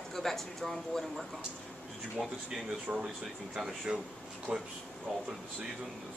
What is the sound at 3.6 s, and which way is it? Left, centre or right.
Speech, centre.